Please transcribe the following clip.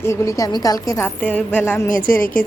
এগুলিকে আমি কালকে রাতের বেলা মেজে রেখেছি।